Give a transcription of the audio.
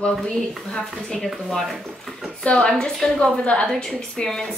Well, we have to take out the water. So I'm just going to go over the other two experiments.